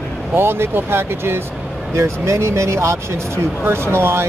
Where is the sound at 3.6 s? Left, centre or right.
Right.